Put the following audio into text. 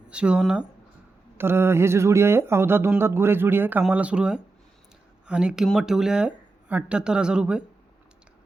शिळोणा. तर हे जे जोडी आहे, अवधात दोनदात गोरे जोडी आहे, कामाला सुरू आहे आणि किंमत ठेवली आहे 78,000 रुपये.